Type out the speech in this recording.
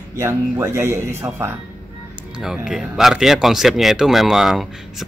Yang buat jaya di sofa. Oke, artinya konsepnya itu memang.